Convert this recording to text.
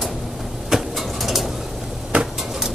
(no speech)